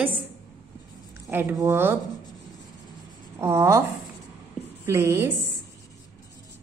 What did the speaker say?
Adverb of place.